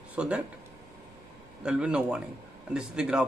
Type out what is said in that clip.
so that there will be no warning. And this is the graph.